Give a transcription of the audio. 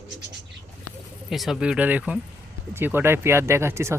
এসব ভিউটা দেখুন, যে কটায় পেয়ার দেখাচ্ছি সব।